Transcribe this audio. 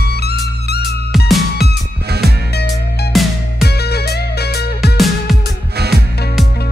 (no speech)